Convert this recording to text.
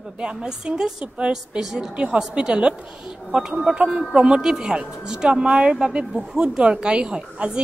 বাবে আমাৰ single super speciality হস্পিটেলত প্ৰথম প্ৰথম প্ৰম'টিভ হেল্থ, যিটো আমাৰ বাবে বহুত দৰকাৰী হয় আজি।